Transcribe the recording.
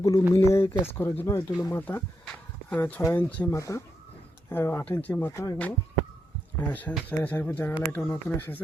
মিলিয়ে কাজ করার জন্য। এটা হলো মাথা, 6 ইঞ্চি মাথা, 8 ইঞ্চি মাথা, এগুলো 4.5 ফুট জানালা, এটা নতুন এসেছে।